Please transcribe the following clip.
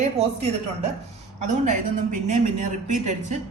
Post ചെയ്തിട്ടുണ്ട്. അതുകൊണ്ടാണ് ഇതൊന്നും പിന്നെയും പിന്നെയും റിപ്പീറ്റ് അടിച്ച്.